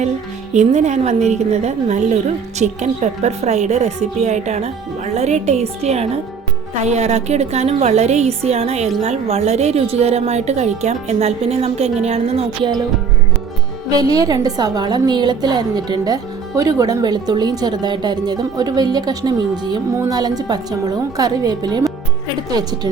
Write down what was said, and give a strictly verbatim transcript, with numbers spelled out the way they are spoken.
ഇന്ന് ഞാൻ വന്നിരിക്കുന്നത് നല്ലൊരു chicken pepper fried recipe ആയിട്ടാണ്. വളരെ ടേസ്റ്റിയാണ്, തയ്യാറാക്കിയെടുക്കാനും വളരെ ഈസിയാണ്, എന്നാൽ വളരെ രുചികരമായിട്ട് കഴിക്കാം. എന്നാൽ പിന്നെ നമുക്ക് എങ്ങനെയാണെന്ന് നോക്കിയാലോ. വലിയ രണ്ട് സവാള നീളത്തിൽ അരിഞ്ഞിട്ടുണ്ട്. ഒരു കുടം വെളുത്തുള്ളിയും ചെറുതായിട്ട് അരിഞ്ഞതും ഒരു വലിയ കഷ്ണം ഇഞ്ചിയും മൂന്നാലഞ്ച് പച്ചമുളകും കറിവേപ്പിലയും എടുത്തു വെച്ചിട്ടുണ്ട്.